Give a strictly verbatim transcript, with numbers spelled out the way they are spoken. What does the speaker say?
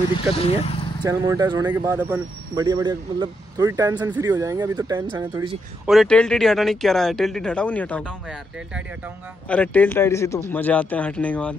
कोई दिक्कत नहीं है। चैनल मोनेटाइज होने के बाद अपन बढ़िया बढ़िया मतलब थोड़ी टेंशन फ्री हो जाएंगे। अभी तो टेंशन है थोड़ी सी। और ये टेल टेडी हटाने क्या रहा है, टेल टेडी हटाओ नहीं हटाओ? हटाऊंगा यार, टेल टाइडी हटाऊंगा। अरे टेल टाइडी से तो मजे आते हैं हटने के बाद।